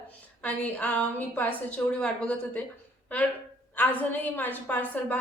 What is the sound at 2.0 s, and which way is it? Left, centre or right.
Speech, left.